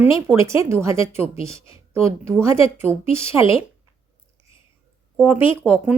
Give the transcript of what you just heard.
সামনেই পড়েছে 2024। তো 2024 সালে কবে কখন।